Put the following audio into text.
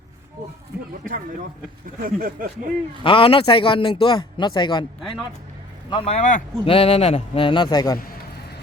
พูดรถช่างเลยเนาะ เอาน็อตใส่ก่อนหนึ่งตัวน็อตใส่ก่อน ไหนน็อต น็อตไหมมา นั่นนั่นนั่นนั่นน็อตใส่ก่อน